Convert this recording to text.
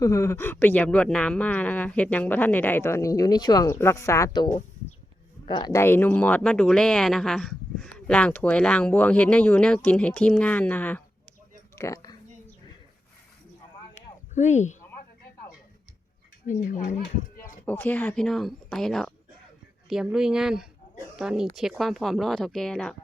ไปเหยียบลวดหนามมานะคะเฮ็ดหยังบ่ทันได้ได้ตอนนี้อยู่ในช่วงรักษาตัว ก็ได้หนุ่มมอดมาดูแลนะคะ ล้างถ้วยล้างบวงเฮ็ดแนวอยู่แนวกินให้ทีมงานนะคะ ก็ เฮ้ย เป็นหยังวะเนี่ยโอเคค่ะพี่น้องไปแล้ว เตรียมลุยงาน ตอนนี้เช็คความพร้อมรอเถ้าแก่แล้ว